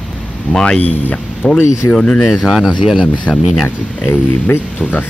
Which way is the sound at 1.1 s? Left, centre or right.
Left.